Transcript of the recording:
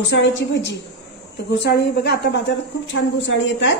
घोसाळ्याची भजी. तर घोसाळी बघा, आता बाजारात खूप छान घोसाळी येत आहेत.